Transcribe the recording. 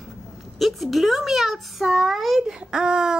It's gloomy outside.